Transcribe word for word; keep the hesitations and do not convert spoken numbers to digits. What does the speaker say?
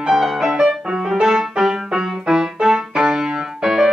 (no speech)